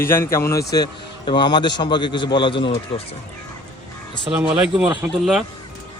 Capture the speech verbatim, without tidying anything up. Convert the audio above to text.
Design কেমন হয়েছে এবং আমাদের সম্পর্কে কিছু বলার জন্য অনুরোধ করছে। আসসালামু আলাইকুম রহমতুল্লাহ।